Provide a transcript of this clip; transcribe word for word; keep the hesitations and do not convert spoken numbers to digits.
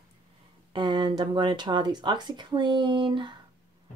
And I'm going to try these OxiClean.